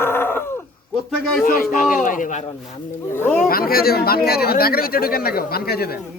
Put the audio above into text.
কোত্থেকে আইছস? বান খেয়ে যাবেন, বান খেয়ে যাবেন, ডাকের ভিতরে ঢুকেন না কেউ, বান খেয়ে যাবেন।